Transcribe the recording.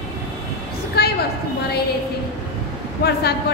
કઈ વસ્તુ ભરાઈ રહેશે? વરસાદ.